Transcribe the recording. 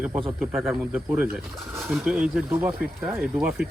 75 টাকার মধ্যে পড়ে যায়। কিন্তু এই যে ডোবা ফিডটা, এই ডোবা ফিড।